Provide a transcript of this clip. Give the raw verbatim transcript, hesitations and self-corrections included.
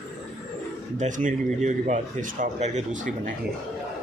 दस मिनट की वीडियो के बाद फिर स्टॉप करके दूसरी बनाएंगे।